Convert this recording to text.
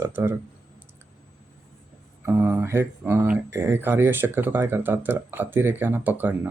तर हे कार्य शक्यतो काय करतात, तर अतिरेक्यांना पकडणं.